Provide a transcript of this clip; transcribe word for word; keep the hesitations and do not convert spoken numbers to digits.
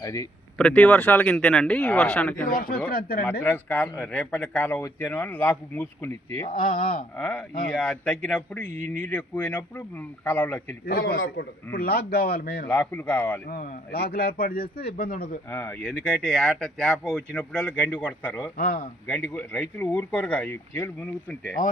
అది ప్రతి వర్షాలకి ఇంతేనండి? ఈ వర్షానికి? ఇప్పుడు వర్షం వచ్చినా అంతేనండి. మద్రాసు కాల రేపల్లె కాలం వచ్చాను అని లాకు మూసుకుని ఇచ్చి ఆ, ఆ. ఆ, ఈ అది తగ్గినప్పుడు ఈ నీళ్ళు ఎక్కువైనప్పుడు కాలువలోకి వెళ్ళిపోతుంది. వెళ్ళిపోతాయి. ఇప్పుడు లాక్ కావాలి మెయిన్. లాకులు కావాలి. లాకులు ఏర్పాటు చేస్తే ఇబ్బంది ఉండదు. ఆ, ఎందుకంటే ఏట తేప వచ్చినప్పుడల్లా గండి కొడతారు. ఆ. గండి కొ- రైతులు ఊరుకోరుగా ఈ చేలు మునుగుతుంటే.